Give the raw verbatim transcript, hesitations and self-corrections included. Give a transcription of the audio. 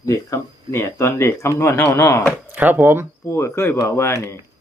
เลขคำเนี่ย ตอนเลขคำนวณเฮาเนาะ ครับผม ปู่ก็เคยบอกว่านี่